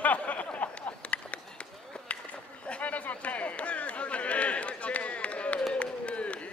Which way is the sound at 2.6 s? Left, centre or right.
Left.